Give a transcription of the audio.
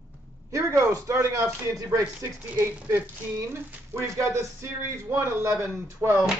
Here we go, starting off CNC break 68-15. We've got the Series 1 11-12.